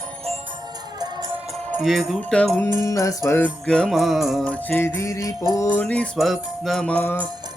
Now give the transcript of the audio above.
ఎదుట ఉన్న స్వర్గమా, చెదిరిపోని స్వప్నమా.